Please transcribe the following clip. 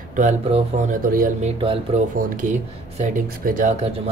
12 Pro phone है तो Realme 12 Pro phone की सेटिंग्स पे जाकर जो।